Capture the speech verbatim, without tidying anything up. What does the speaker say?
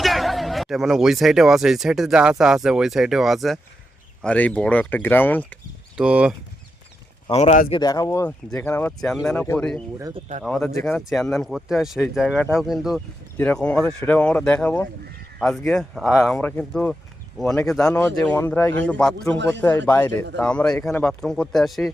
এটা মানে ওই সাইডেও আছে, এই সাইডে যা আছে আছে, ওই সাইডেও আছে। আর এই বড় একটা গ্রাউন্ড। তো আমরা আজকে দেখাবো যেখানে আমরা চ্যান্দানা করি, আমাদের যেখানে চ্যান্দান করতে হয় সেই জায়গাটাও কিন্তু কীরকম আছে সেটাও আমরা দেখাবো আজকে। আর আমরা কিন্তু অনেকে জানো যে অন্ধ্রায় কিন্তু বাথরুম করতে হয় বাইরে, তা আমরা এখানে বাথরুম করতে আসি।